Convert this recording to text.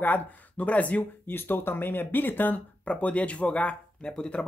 No Brasil e estou também me habilitando para poder advogar, né, poder trabalhar.